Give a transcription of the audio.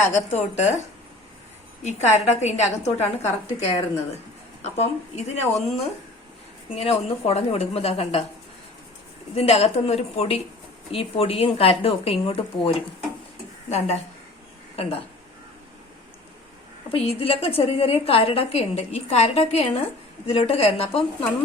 അകത്തോട്ട് ഈ കരടൊക്കെ ഇതിന്റെ അകത്തോട്ടാണ് കറക്റ്റ് കയറുന്നത്. അപ്പം ഇതിനെ ഒന്ന് ഇങ്ങനെ ഒന്ന് കുടഞ്ഞു കൊടുക്കുമ്പോൾ ഇതാ കണ്ട, ഇതിന്റെ അകത്തുനിന്നൊരു പൊടി, ഈ പൊടിയും കരടും ഒക്കെ ഇങ്ങോട്ട് പോരും. ഇതാണ്ട കണ്ട. അപ്പൊ ഇതിലൊക്കെ ചെറിയ ചെറിയ കരടൊക്കെ ഉണ്ട്. ഈ കരടൊക്കെയാണ് ഇതിലോട്ട് കയറുന്നത്. അപ്പം.